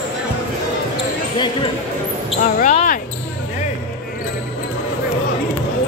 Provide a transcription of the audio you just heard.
All right.